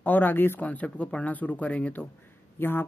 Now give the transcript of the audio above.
और आगे इस कॉन्सेप्ट को पढ़ना शुरू करेंगे तो यहाँ।